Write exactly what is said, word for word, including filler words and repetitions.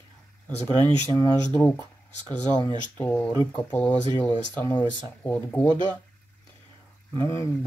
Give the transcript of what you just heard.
Заграничный наш друг сказал мне, что рыбка половозрелая становится от года. Ну,